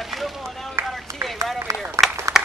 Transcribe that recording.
Beautiful, and now we got our TA right over here.